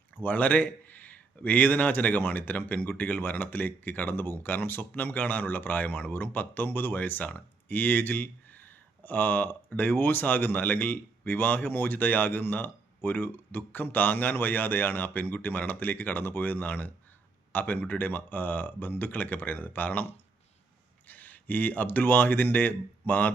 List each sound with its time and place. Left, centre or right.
0.2 s a man's voice: left